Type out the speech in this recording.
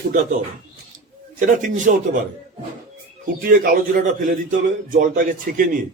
ফুটাতে হবে, সেটা 300 হতে পারে। ফুটিয়ে কালো জিরাটা ফেলে দিতে হবে, জলটাকে ছেঁকে নিয়ে।